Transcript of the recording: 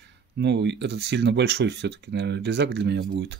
Ну, этот сильно большой все-таки, наверное, резак для меня будет.